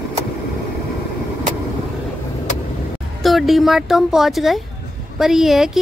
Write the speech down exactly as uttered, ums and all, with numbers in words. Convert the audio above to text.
तो D mart तो हम पहुंच गए, पर ये है कि।